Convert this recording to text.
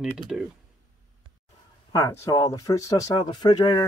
Need to do. All right, so all the fruit stuff's out of the refrigerator.